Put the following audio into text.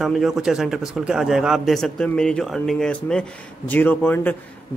सामने जो कुछ ऐसा इंटरफेस खुल के आ जाएगा। आप देख सकते हो मेरी जो अर्निंग है इसमें 0.